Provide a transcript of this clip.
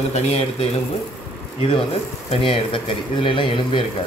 தனியாக எடுத்த எலும்பு, இது வந்து தனியாக எடுத்த கறி. இதுல எல்லாம் எலும்பே இருக்காது.